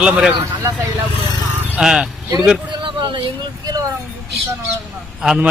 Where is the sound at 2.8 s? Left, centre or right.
Right.